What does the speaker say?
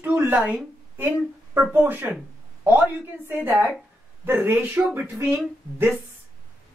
Two line in proportion, or you can say that the ratio between this